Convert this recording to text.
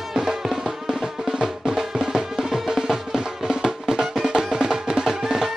(no speech)